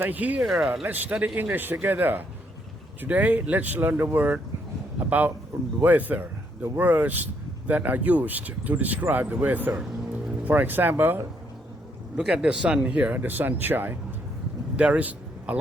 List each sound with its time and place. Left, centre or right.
0.0 s speech: right
0.4 s speech: centre
0.9 s a man's voice: right
12.1 s speech: centre
14.8 s a sound: centre